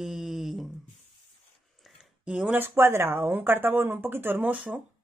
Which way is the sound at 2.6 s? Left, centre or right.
Right.